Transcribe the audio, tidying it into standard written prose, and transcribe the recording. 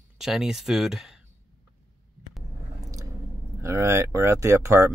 Chinese food. All right, we're at the apartment.